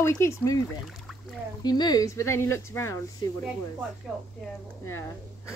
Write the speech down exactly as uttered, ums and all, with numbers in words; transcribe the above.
Oh, he keeps moving. Yeah. He moves, but then he looks around to see what it was. Yeah, Quite shocked, yeah. What Yeah.